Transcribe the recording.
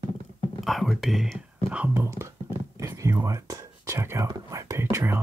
I would be humbled if you would check out my Patreon.